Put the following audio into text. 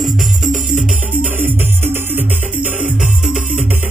(no speech)